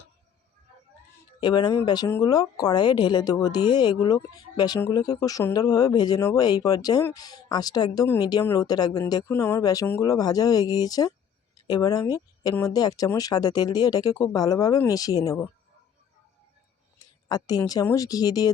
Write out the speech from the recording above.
এবার আমি বেসনগুলো কড়াইয়ে ঢেলে দেবো, দিয়ে এগুলো বেসনগুলোকে খুব সুন্দরভাবে ভেজে নেবো। এই পর্যায়ে আঁচটা একদম মিডিয়াম লোতে রাখবেন। দেখুন আমার বেসনগুলো ভাজা হয়ে গিয়েছে। এবার আমি এর মধ্যে 1 চামচ সাদা তেল দিয়ে এটাকে খুব ভালোভাবে মিশিয়ে নেব। আর 3 চামচ ঘি দিয়ে।